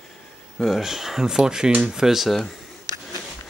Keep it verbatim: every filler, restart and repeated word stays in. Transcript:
But unfortunately, there's a.